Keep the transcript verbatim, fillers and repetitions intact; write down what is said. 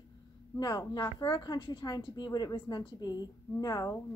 No, not for a country trying to be what it was meant to be. No.